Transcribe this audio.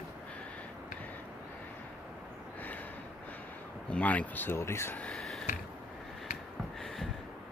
Mining facilities.